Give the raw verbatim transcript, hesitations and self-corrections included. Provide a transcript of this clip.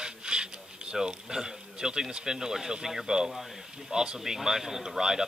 So tilting the spindle or tilting your bow, also being mindful of the ride up.